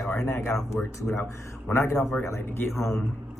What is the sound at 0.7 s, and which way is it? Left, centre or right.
Speech, left.